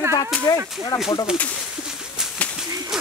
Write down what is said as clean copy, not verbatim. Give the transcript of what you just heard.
5 रुपियाँ एउटा फोटो।